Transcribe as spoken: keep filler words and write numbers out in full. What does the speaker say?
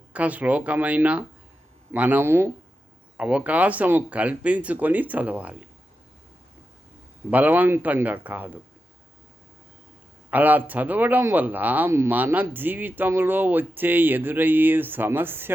ఒక్క శ్లోకమైనా మనము అవకాశము కల్పించుకొని చదవాలి, బలవంతంగా కాదు. అలా చదవడం వల్ల మన జీవితంలో వచ్చే ఎదురయ్యే సమస్య.